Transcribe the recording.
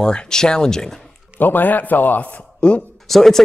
Challenging. Oh, my hat fell off. Oop. So it's a